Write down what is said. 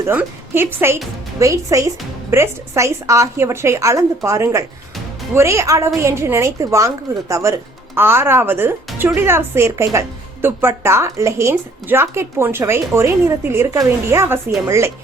Hip size, waist size, breast size ஆகியவற்றை அளந்து பாருங்கள். ஒரே அளவு என்று நினைத்து வாங்குவது தவறு. ஆறாவது, சுடிதார் சேர்க்கைகள். துப்பட்டா, லெஹின்ஸ், ஜாக்கெட் போன்றவை ஒரே நிறத்தில் இருக்க வேண்டிய அவசியமில்லை.